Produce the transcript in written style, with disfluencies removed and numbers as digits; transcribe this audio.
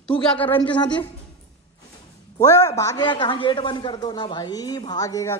तू क्या कर रहा है इनके साथ ये? ओए भागेगा कहाँ, गेट बंद कर दो ना भाई, भागेगा।